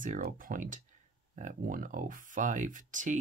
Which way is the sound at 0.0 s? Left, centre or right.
Right.